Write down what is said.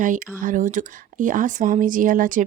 ఆ రోజు ఆ స్వామీజీ అలా.